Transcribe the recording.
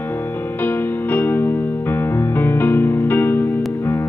(no speech)